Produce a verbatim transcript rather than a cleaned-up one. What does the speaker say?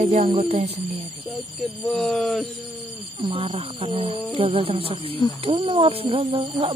Aja anggotanya sendiri. Sakit, bos. Marah karena gagal transaksi. Itu memang harus gagal, nggak.